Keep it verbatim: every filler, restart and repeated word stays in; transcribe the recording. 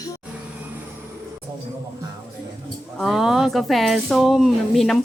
ส้มร่วมมะพร้าวอะไรเงี้ยครับ อ๋อ กาแฟส้มมีน้ำ